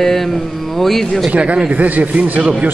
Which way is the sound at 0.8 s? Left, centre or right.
Centre.